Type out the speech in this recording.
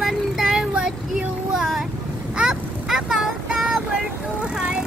Wonder what you are. Up about the world too high.